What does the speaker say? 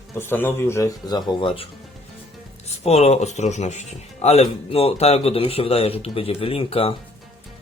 Postanowiōł żech zachować sporo ôstrożności. Ale no, tak jak gŏdōm, mi sie wydaje, że tu bydzie wylinka.